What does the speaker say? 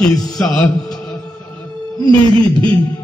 के साथ मेरी भी।